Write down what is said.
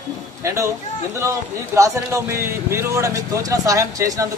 And ఇందులో ఈ గ్రాసరీలో మీరు కూడా మీకు తోచిన సహాయం చేసినందుకు.